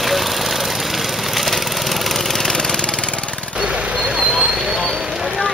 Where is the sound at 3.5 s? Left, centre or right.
Right.